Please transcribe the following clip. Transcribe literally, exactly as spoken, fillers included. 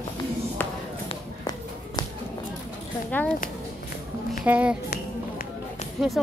So guys, okay.